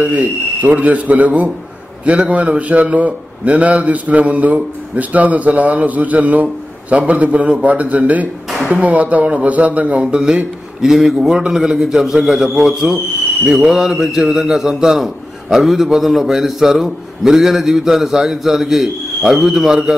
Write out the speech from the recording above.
చోటు చేసుకోలేవు. కీలకమైన విషయాల్లో నిర్ణయాలు తీసుకునే ముందు నిష్ణాత సలహాలను, సూచనలను, సంప్రదింపులను పాటించండి. కుటుంబ వాతావరణం ప్రశాంతంగా ఉంటుంది. ఇది మీకు ఊరటను కలిగించే అంశంగా చెప్పవచ్చు. మీ హోదాను పెంచే విధంగా సంతానం అభివృద్ధి పథంలో పయనిస్తారు. మెరుగైన జీవితాన్ని సాగించడానికి అభివృద్ధి మార్గాలు.